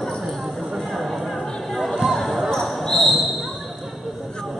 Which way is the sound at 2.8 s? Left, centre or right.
Centre.